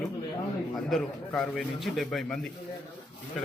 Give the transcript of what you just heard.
అందరూ ఒక 60 నుంచి 70 మంది ఇక్కడ.